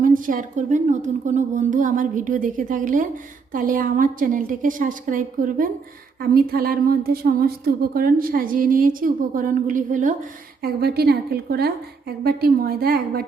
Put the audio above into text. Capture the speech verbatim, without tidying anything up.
Share করবেন। নতুন কোনো বন্ধু আমার ভিডিও দেখে থাকলে তাহলে আমার চ্যানেলটাকে সাবস্ক্রাইব করবেন। আমি থালার মধ্যে সমস্ত উপকরণ সাজিয়ে নিয়েছি। উপকরণগুলি হলো এক বাটি নারকেল কোড়া, এক বাটি ময়দা, এক বাটি।